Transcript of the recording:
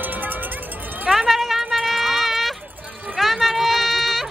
頑張れ頑張れ頑張れ。